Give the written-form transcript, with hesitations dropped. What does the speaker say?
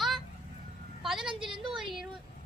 15லேருந்து ஒரு 20.